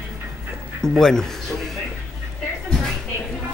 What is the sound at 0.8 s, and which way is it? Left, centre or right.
Speech, centre.